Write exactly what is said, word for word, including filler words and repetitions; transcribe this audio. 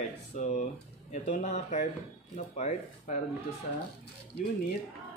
So, ito naka-carve na part para dito sa unit.